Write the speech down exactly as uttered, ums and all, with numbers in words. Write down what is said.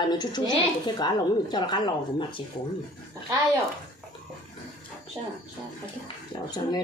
Nó chút chút cái cá lòng cho nó cá lòng của mặt chỉ cũng. Cá rồi. Sao sao? Cho.